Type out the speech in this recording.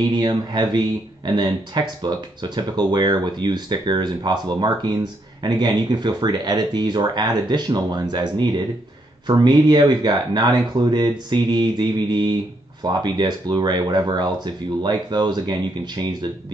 Medium, heavy, and then textbook, so typical wear with used stickers and possible markings. And again, you can feel free to edit these or add additional ones as needed. For media, we've got not included, CD, DVD, floppy disk, Blu-ray, whatever else. If you like those, again, you can change the